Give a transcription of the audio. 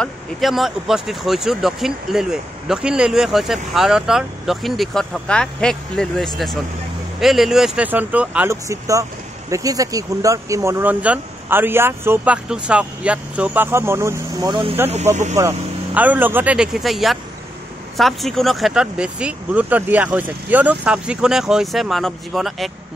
এতিয়া মই উপস্থিত হৈছোঁ দক্ষিণ ৰেলৱে। দক্ষিণ ৰেলৱে হৈছে ভাৰতৰ দক্ষিণ দিশত থকা শেষ ৰেলৱে ষ্টেচন। এই ৰেলৱে ষ্টেচনটো আলোকচিত্ৰ দেখিছে, কি সুন্দৰ, কি মনোৰঞ্জন। আৰু ইয়াৰ চৌপাশটো চাওক, ইয়াত চৌপাশৰ মনোৰঞ্জন উপভোগ কৰক। আৰু লগতে দেখিছে, ইয়াত চাফ চিকুণৰ ক্ষেত্ৰত বেছি গুৰুত্ব দিয়া হৈছে, কিয়নো চাফ চিকুণে হৈছে মানৱ জীৱনৰ এক।